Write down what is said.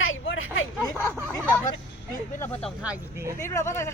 ได้บ่ได้ ปิดแล้วเพิ่นต้องถ่ายอีกเด้ ติดเราก็ต้อง